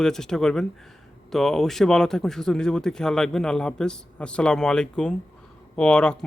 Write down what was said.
বোঝার চেষ্টা করবেন। তো অবশ্যই ভালো থাকবেন, সুস্থ, নিজের প্রতি খেয়াল রাখবেন। আল্লাহ হাফেজ। আসসালামু আলাইকুম ও।